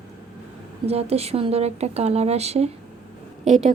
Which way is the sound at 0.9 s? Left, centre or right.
Right.